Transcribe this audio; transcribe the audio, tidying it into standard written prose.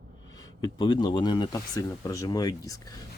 Відповідно, вони не так сильно прижимають диск.